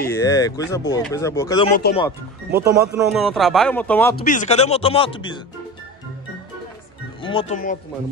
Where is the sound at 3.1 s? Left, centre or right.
Centre.